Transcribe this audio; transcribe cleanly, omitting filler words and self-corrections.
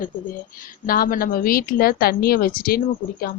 இருக்குது. நாம் நம்ம வீட்டில் தண்ணியை வச்சுட்டே நம்ம குடிக்காமல்.